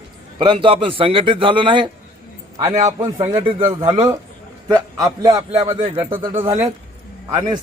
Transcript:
परंतु आपण संघटित झालो नाही आणि आपण संघटित जर झालो तर आपल्या आपल्यामध्ये गटतट झालेत आणि.